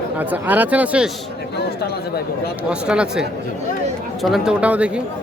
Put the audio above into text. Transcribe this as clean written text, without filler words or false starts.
আচ্ছা, আর আছে না শেষ? অস্টাল আছে, চলেন তো ওটাও দেখি।